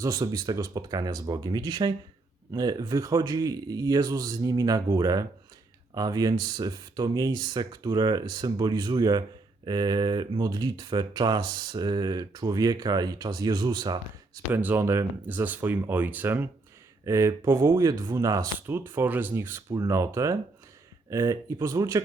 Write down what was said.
Z osobistego spotkania z Bogiem. I dzisiaj wychodzi Jezus z nimi na górę, a więc w to miejsce, które symbolizuje modlitwę, czas człowieka i czas Jezusa spędzony ze swoim Ojcem. Powołuje 12, tworzy z nich wspólnotę i pozwólcie